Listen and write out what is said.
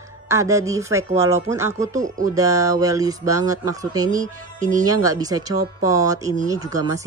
Ada defect walaupun aku tuh udah well used banget. Maksudnya ini ininya nggak bisa copot, ininya juga masih.